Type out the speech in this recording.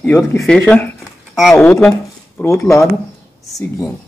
E outra que fecha a outra pro outro lado, seguindo.